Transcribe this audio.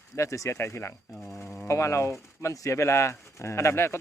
ได้จะเสียใจทีหลัง อ๋อ เพราะว่าเรามันเสียเวลา อันดับแรกก็